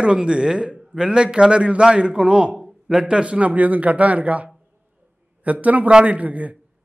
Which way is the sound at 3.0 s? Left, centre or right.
Right.